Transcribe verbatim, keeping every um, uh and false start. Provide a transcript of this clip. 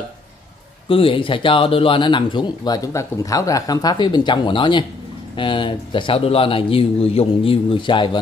Quý Nguyễn sẽ cho đôi loa nó nằm xuống và chúng ta cùng tháo ra khám phá phía bên trong của nó nha. À, tại sao đôi loa này nhiều người dùng, nhiều người xài và